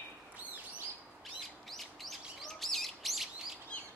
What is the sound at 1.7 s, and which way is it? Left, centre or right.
Bird, centre.